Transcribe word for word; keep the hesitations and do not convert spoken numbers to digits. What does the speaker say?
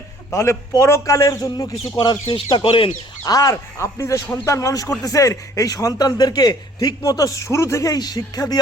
তাহলে পরকালের জন্য কিছু করার চেষ্টা করেন। আর আপনি যে সন্তান মানুষ করতেছেন, এই সন্তানদেরকে ঠিকমতো শুরু থেকেই শিক্ষা দিয়ে।